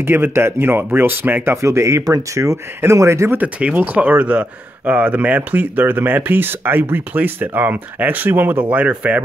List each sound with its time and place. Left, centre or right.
0.0 s speech: right
1.6 s speech: right
3.3 s speech: right